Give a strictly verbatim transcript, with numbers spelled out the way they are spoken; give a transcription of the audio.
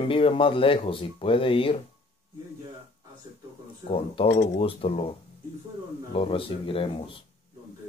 Vive más lejos y puede ir, con todo gusto lo, lo recibiremos.